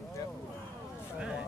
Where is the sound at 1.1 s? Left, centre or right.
Centre.